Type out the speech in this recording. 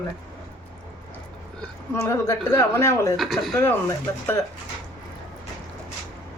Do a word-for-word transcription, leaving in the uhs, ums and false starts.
మనకు అసలు గట్టిగా అవనే అవ్వలేదు, చక్కగా ఉంది మెత్తగా.